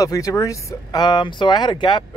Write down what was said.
Hello, YouTubers. So I had a gap.